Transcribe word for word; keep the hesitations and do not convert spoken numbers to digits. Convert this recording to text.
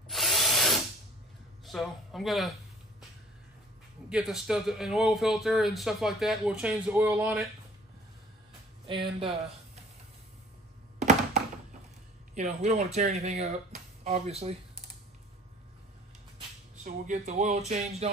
So I'm gonna get the stuff, an oil filter and stuff like that. We'll change the oil on it. And, uh, you know, we don't wanna tear anything up, obviously. So we'll get the oil changed on.